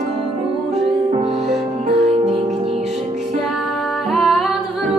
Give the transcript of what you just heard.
To róży najpiękniejszy kwiat.